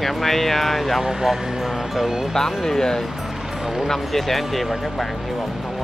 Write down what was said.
Ngày hôm nay dạo một vòng từ quận 8 đi về quận 5 chia sẻ anh chị và các bạn, hy vọng thông qua.